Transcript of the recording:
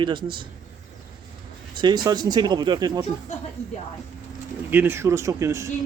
Gidersiniz. Şey sadece seni kapatıyor, arkayı kapatmıyor. Çok daha ideal. Geniş, şurası çok geniş.